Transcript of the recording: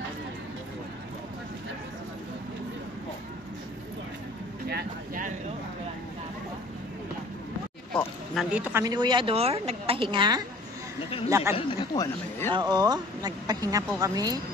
Po, nandito kami ni Kuya Ador, nagpahinga. Lakad. Nakakuha na kayo? Oo, nagpahinga po kami.